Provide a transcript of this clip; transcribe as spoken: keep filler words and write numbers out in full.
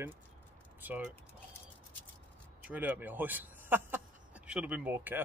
So, oh, it's really hurt my eyes. Should have been more careful.